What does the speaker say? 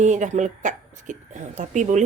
Ni dah melekat sikit. Tapi boleh.